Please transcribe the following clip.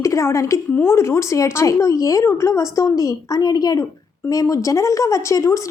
ఇంటికి రావడానికి 3 రూట్స్ ఏడ్చాయి. అందులో ఏ రూట్లో వస్తోంది అని అడిగాడు. మేము జనరల్గా వచ్చే రూట్స్.